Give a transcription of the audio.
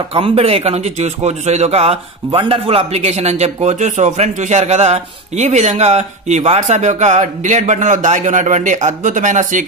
Complete గా ఇక్కడ నుంచి చూసుకోవచ్చు. సో ఇది ఒక వండర్ఫుల్ అప్లికేషన్ అని చెప్పుకోవచ్చు. సో ఫ్రెండ్స్ చూశారు కదా, ఈ విధంగా ఈ వాట్సాప్ యొక్క డిలీట్ బటన్ లో దాగి ఉన్నటువంటి అద్భుతమైన సీక్రెట్.